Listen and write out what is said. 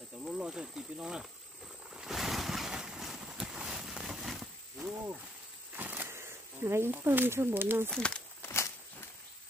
Lấy ít bơm cho bố nó xem.